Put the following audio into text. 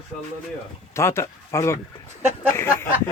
Sallanıyor. Tahta, pardon.